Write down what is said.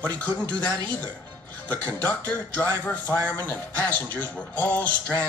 But he couldn't do that either. The conductor, driver, fireman, and passengers were all stranded.